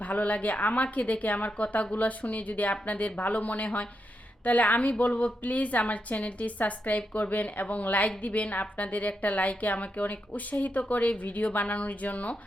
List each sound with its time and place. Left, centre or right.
0.0 s a woman's voice: left